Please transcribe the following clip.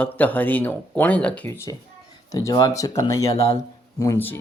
ભક્ત હરિનો કોણે લખ્યું છે? તો જવાબ છે કનૈયાલાલ મુનશી.